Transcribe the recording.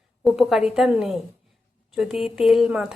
উপকারিতা নেই। যদি তেল মাথায়।